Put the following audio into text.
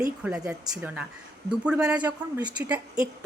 খোলা যাচ্ছিল না। দুপুরবেলা যখন বৃষ্টিটা একটু